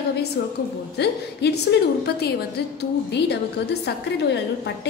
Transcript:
சுரக்கும் போது இன்சுலின் உற்பத்தியை வந்து தூண்டி நமக்கு வந்து சர்க்கரை நோயாளிகள் பட்டை.